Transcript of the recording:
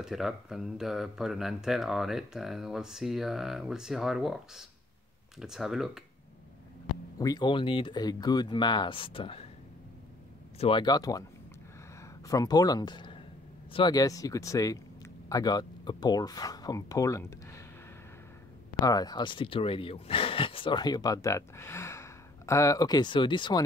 Set it up and put an antenna on it, and we'll see how it works. Let's have a look. We all need a good mast. So I got one from Poland. So I guess you could say I got a pole from Poland. All right, I'll stick to radio. Sorry about that. Okay, so this one